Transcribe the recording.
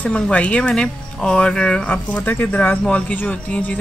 से मंगवाई है मैंने। और आपको पता है कि दराज मॉल की जो होती हैं चीज़ें।